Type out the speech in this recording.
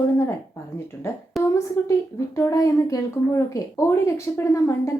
നടൻ പറഞ്ഞിട്ടുണ്ട്. തോമസ് കുട്ടി വിട്ടോടാ എന്ന് കേൾക്കുമ്പോഴൊക്കെ ഓടി രക്ഷപ്പെടുന്ന മണ്ടൻ.